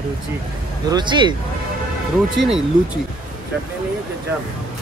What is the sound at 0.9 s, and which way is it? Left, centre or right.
Speech, centre.